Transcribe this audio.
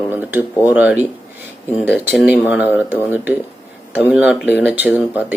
வந்துட்டு போராடி இந்த சென்னை மாநகரத்தை வந்துட்டு தமிழ்நாட்டில் இணைச்சதுன்னு.